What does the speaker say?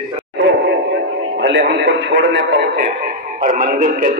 तो भले हमको छोड़ने पहुंचे और मंदिर के।